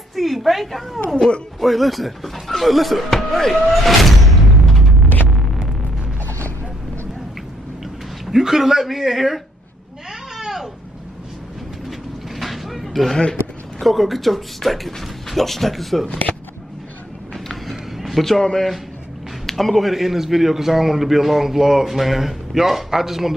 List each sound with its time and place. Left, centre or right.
0.1 s a woman's voice: centre
1.1 s speech: left
1.6 s a man's voice: centre
3.1 s music: centre
8.3 s speech: centre
10.3 s vehicle: centre
11.9 s vehicle: centre
13.7 s speech: centre
17.3 s a sound: centre
18.2 s speech: centre
19.4 s a man's voice: centre
19.9 s a man's voice: centre